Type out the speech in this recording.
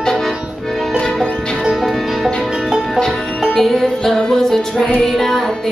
If love was a train, I think.